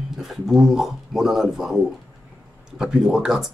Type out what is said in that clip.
Na Fribourg, monana Alvaro, Papi le Roi Carte.